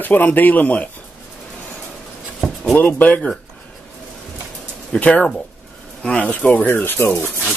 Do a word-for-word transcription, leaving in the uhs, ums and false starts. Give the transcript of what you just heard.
That's what I'm dealing with. A little beggar. You're terrible. All right, let's go over here to the stove.